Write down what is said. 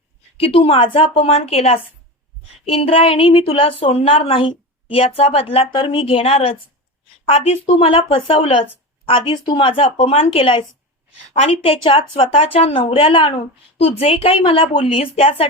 की तू माझा अपमान केलास. इंद्रायणी, मी तुला सोडणार नाही. याचा बदला तर मी घेणारच. आधीच तू मला फसवलंच, आधीच तू माझा अपमान केलायस आणि त्याच्यात स्वतःच्या नवऱ्याला आणून तू जे काही मला बोललीस त्यासाठी.